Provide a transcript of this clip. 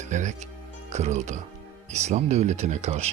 Edilerek kırıldı. İslam devletine karşı.